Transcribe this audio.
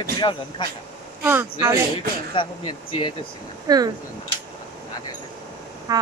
不要人看的，嗯，好嘞。只要有一个人在后面接就行了。嗯。就是拿这个就行了。好。